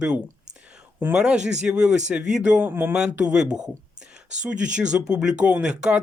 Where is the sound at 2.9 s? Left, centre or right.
Centre.